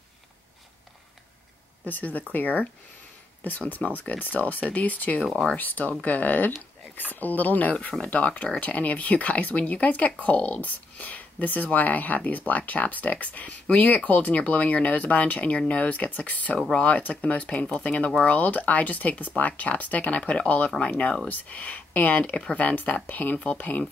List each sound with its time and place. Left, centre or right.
1.9 s speech: left
3.4 s speech: left
23.3 s speech: left